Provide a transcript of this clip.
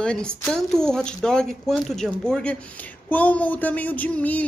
Panes, tanto o hot dog quanto o de hambúrguer, como também o de milho.